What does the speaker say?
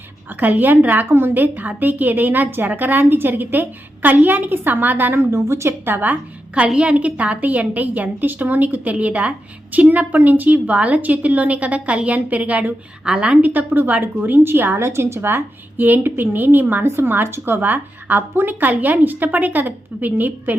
కళ్యాణ్ రాకముందే తాతయ్యకి ఏదైనా జరగరాంది జరిగితే కళ్యాణ్కి సమాధానం నువ్వు చెప్తావా? కళ్యాణ్కి తాతయ్య అంటే ఎంత ఇష్టమో నీకు తెలియదా? చిన్నప్పటి నుంచి వాళ్ళ చేతుల్లోనే కదా కళ్యాణ్ పెరిగాడు. అలాంటి తప్పుడు వాడి గురించి ఆలోచించవా? ఏంటి పిన్ని, నీ మనసు మార్చుకోవా? అప్పుని కళ్యాణ్ ఇష్టపడే కదా పిన్ని.